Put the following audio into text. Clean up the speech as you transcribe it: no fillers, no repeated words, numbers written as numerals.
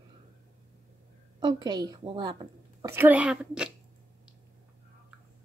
Okay, what will happen? What's gonna happen?